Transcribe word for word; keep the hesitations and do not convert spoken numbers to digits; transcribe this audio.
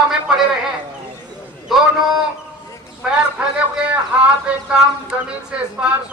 में पड़े रहे। दोनों पैर फैले हुए, हाथ एकदम जमीन से स्पर्श।